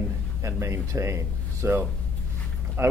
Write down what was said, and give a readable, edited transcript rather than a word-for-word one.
And maintain. So I